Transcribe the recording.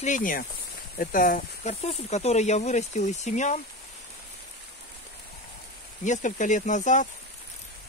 Последнее. Это картофель, который я вырастил из семян несколько лет назад.